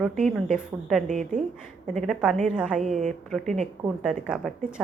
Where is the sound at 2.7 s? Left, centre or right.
Right.